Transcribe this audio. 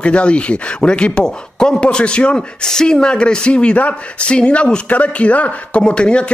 Que ya dije, un equipo con posesión, sin agresividad, sin ir a buscar equidad, como tenía que.